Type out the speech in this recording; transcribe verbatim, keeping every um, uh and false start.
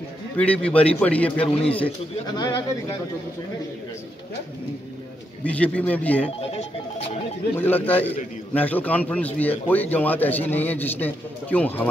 P D P भरी पड़ी है फिर उन्हीं से, बीजेपी में भी है, मुझे लगता है नेशनल कॉन्फ्रेंस भी है। कोई जमात ऐसी नहीं है जिसने क्यों हम।